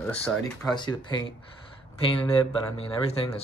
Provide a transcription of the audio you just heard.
This side, you can probably see the paint, painted it, but I mean, everything is